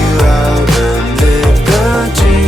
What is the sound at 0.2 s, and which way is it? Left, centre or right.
Music, centre.